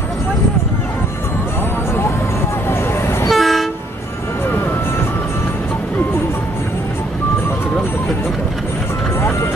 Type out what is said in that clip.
10 gram 10 gram.